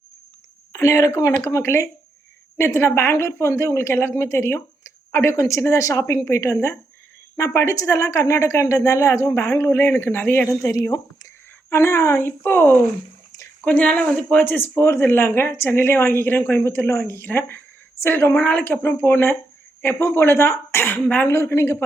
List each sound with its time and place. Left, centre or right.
0.7 s a woman's voice: left
2.6 s a woman's voice: left
10.6 s speech: left
12.4 s speech: left
13.7 s speech: left
21.2 s speech: left